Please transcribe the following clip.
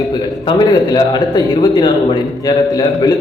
தமிழகத்தில் அடுத்த 24 மணி நேரத்தில்.